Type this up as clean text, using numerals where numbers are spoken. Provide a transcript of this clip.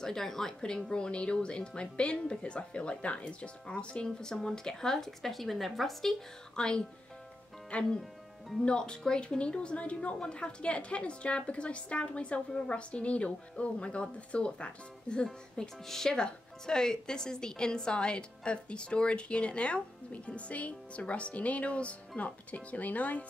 I don't like putting raw needles into my bin because I feel like that is just asking for someone to get hurt, especially when they're rusty. I am not great with needles and I do not want to have to get a tetanus jab because I stabbed myself with a rusty needle. Oh my god, the thought of that just makes me shiver. So this is the inside of the storage unit now, as we can see. It's rusty needles, not particularly nice.